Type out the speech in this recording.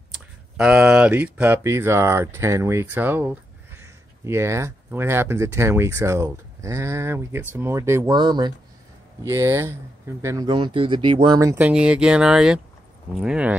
These puppies are 10 weeks old. Yeah, what happens at 10 weeks old? We get some more deworming. Yeah, you've been going through the deworming thingy again, are you? All right.